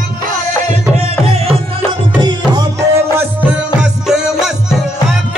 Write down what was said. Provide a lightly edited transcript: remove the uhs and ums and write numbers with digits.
मस्त मस्त मस्त।